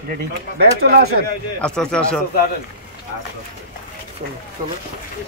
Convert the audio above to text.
চলে আসেন, আস্তে আস্তে আসো। চলো চলো।